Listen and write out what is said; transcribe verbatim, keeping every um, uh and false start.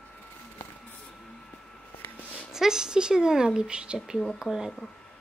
Coś ci się do nogi przyczepiło, kolego.